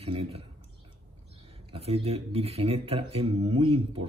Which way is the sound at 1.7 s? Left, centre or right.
Right.